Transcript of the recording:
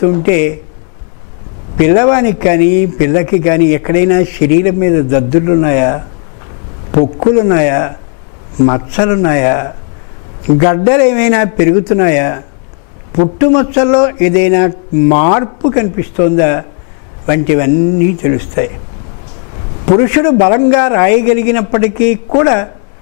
ఉంటే పిల్లవానికి కానీ పిల్లకి కానీ ఎక్కడైనా శరీరం మీద దద్దుర్లున్నాయా, పొక్కులున్నాయా, మచ్చలున్నాయా, గడ్డలు ఏమైనా పెరుగుతున్నాయా, పుట్టుమచ్చల్లో ఏదైనా మార్పు కనిపిస్తోందా వంటివన్నీ తెలుస్తాయి. పురుషుడు బలంగా రాయగలిగినప్పటికీ కూడా.